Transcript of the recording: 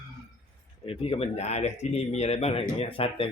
เออพี่ก็บรรยายเลยที่นี่มีอะไรบ้างอะไรอย่างเงี้ยซัดเต็ม